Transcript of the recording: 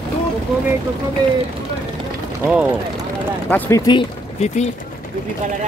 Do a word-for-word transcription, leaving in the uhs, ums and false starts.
Kokobe, kokobe. Oh. That's fifty, fifty.